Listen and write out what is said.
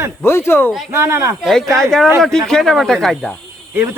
বুঝছো? না না না, এই কায়দাটা হলো ঠিক সেরকম একটা কায়দা।